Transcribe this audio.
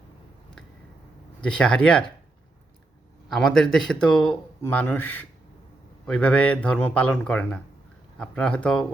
যে শাহরিয়ার, আমাদের দেশে তো মানুষ ওইভাবে ধর্ম পালন করে না, আপনারা হয়তো।